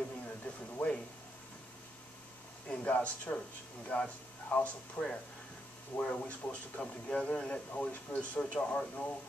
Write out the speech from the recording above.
Living in a different way in God's church, in God's house of prayer, where we're supposed to come together and let the Holy Spirit search our heart, know.